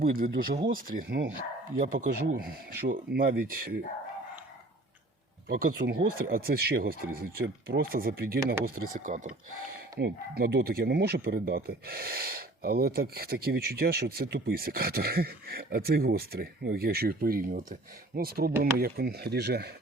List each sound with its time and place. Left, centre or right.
0.0 s speech: right
5.5 s speech: right